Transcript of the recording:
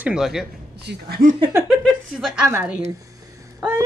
Seemed like it. She's gone. She's like, I'm out of here.